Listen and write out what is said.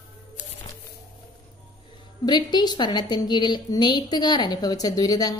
British ഭരണത്തിൻ കീഴിൽ നെയ്ത്തുകാർ അനുഭവിച്ച ദുരിതങ്ങൾ.